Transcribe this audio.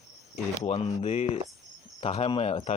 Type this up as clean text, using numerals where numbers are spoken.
இதுக்கு வந்து தகமை.